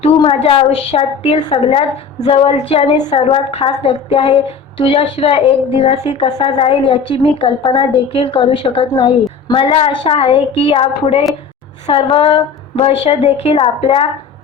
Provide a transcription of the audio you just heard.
तू माझ्या आयुष्यातील सगळ्यात जवळची आणि सर्वात खास व्यक्ती आहे. तुझ्याशिवाय एक दिवसही कसा जाईल याची मी कल्पना देखील करू शकत नाही. मला आशा आहे की यापुढे सर्व वर्ष देखील आपल्या.